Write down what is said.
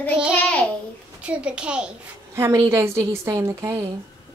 The cave. To the cave. How many days did he stay in the cave?